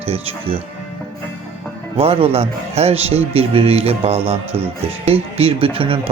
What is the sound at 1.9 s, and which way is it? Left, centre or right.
Speech, right.